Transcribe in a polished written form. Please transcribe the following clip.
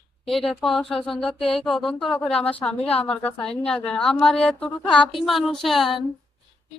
এটা প্রশাসন যাতে এই তদন্ত করে আমার স্বামীরা আমার কাছে আইন না দেয়। আমার এতটুকু আপনি মানুষেন।